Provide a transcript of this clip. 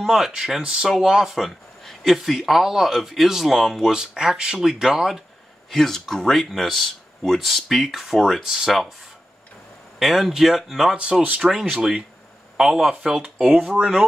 Much and so often. If the Allah of Islam was actually God, His greatness would speak for itself. And yet, not so strangely, Allah felt over and